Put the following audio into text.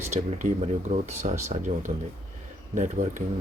Stability మరియు growth సాధ్యమవుతుంది. Networking.